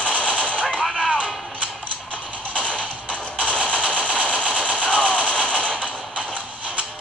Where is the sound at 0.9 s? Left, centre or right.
Left.